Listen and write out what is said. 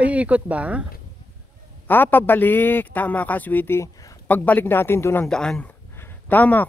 Iikot ba? Ah, pabalik. Tama ka, sweetie. Pagbalik natin doon ang daan. Tama.